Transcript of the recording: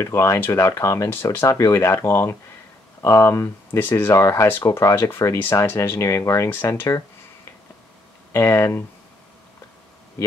Lines without comments, so it's not really that long. This is our high school project for the Science and Engineering Learning Center. And